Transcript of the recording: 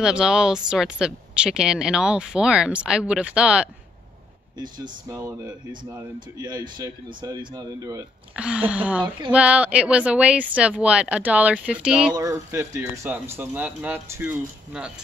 Loves all sorts of chicken in all forms, I would have thought. He's just smelling it. He's not into it. Yeah, he's shaking his head. He's not into it. Oh, okay. Well, it was a waste of what, $1.50? $1.50 or something. So not too.